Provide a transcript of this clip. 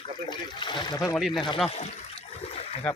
ครับดับเพลิงวารินนะครับเนาะ นะครับ